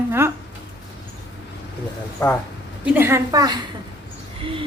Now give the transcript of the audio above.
เนาะ กินอาหารป่า กินอาหารป่า